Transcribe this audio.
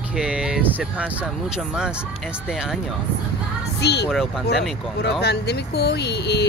Que se pasa mucho más este año. Sí. Por el pandémico, ¿no? Por el pandémico y